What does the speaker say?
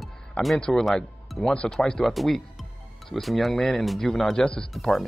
I mentor like once or twice throughout the week with some young men in the juvenile justice department.